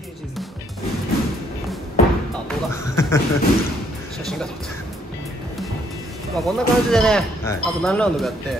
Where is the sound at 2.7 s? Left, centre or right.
Centre.